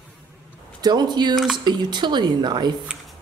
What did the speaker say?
Don't use a utility knife.